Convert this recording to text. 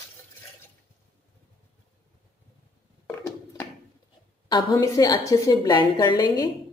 अब हम इसे अच्छे से ब्लेंड कर लेंगे।